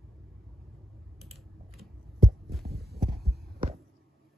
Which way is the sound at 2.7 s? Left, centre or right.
Right.